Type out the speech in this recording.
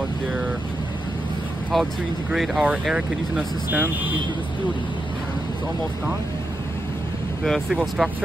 How to integrate our air conditioner system into this building. And it's almost done. The civil structure.